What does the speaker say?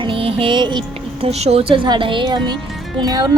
आणि हे इथं शोचं झाड आहे. आम्ही पुण्यावरून.